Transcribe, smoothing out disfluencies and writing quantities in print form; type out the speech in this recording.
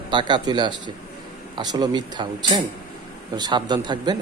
টাকা চলে আসছে, আসলে মিথ্যা, বুঝছেন? সাবধান থাকবেন।